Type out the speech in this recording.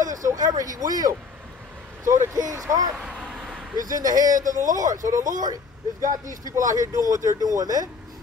Whithersoever he will. So the king's heart is in the hands of the Lord. So the Lord has got these people out here doing what they're doing, man.